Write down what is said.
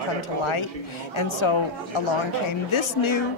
Come to light. And so along came this new